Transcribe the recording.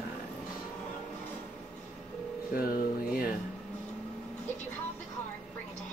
So, yeah. If you have the car, bring it to